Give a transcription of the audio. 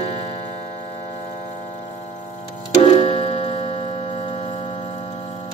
(no speech)